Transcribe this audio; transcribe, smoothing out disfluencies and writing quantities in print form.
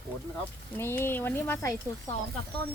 ผลครับ นี่วันนี้มาใส่สูตร2กับต้น